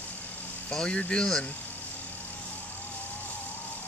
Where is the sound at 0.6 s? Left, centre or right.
Centre.